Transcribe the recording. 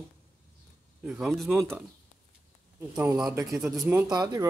E vamos desmontando. Então o lado daqui está desmontado e agora.